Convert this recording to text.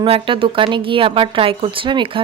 অন্য একটা দোকানে গিয়ে আবার ট্রাই করছিলাম। এখানে।